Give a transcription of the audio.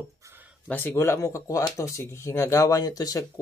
Basig wala mo kakuha ato, sige hingagawa niyo to siya.